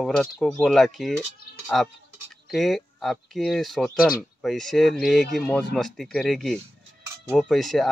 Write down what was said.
औरत को बोला कि आपकी सौतन पैसे लेगी, मौज मस्ती करेगी, वो पैसे।